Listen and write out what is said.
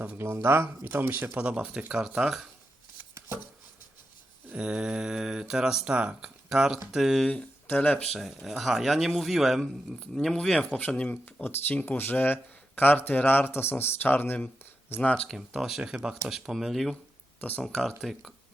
To wygląda i to mi się podoba w tych kartach. Teraz tak, karty te lepsze. Aha, ja nie mówiłem w poprzednim odcinku, że karty rare to są z czarnym znaczkiem. To się chyba ktoś pomylił. To są karty.